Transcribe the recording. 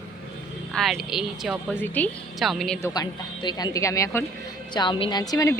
আর এই যে অপোজিটেই চাউমিনের দোকানটা, তো এখান থেকে আমি এখন চাউমিন আনছি। মানে।